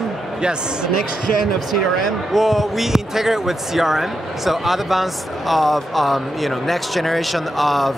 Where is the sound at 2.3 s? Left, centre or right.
Centre.